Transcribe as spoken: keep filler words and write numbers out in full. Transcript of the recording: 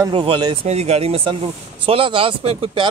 Sunroof वाले इसमें जी गाड़ी में सनरूफ सोलह हज़ार में कोई प्यार।